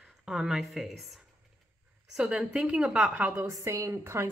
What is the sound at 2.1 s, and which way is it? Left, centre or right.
A woman's voice, centre.